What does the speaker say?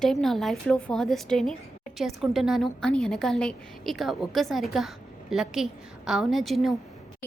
Time నా లైఫ్లో fathers డేని చేసుకుంటున్నాను అని వెనకాలనే ఇక ఒక్కసారిగా లక్కీ, అవునా జిన్ను?